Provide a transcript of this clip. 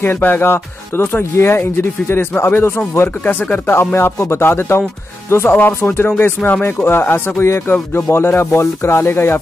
खेल पाएगा। तो दोस्तों ये है इंजरी फीचर इसमें। अब ये दोस्तों वर्क कैसे करता है अब मैं आपको बता देता हूँ। दोस्तों अब आप सोच रहे होंगे इसमें हमें ऐसा कोई एक जो बॉलर है बॉल करा लेगा या।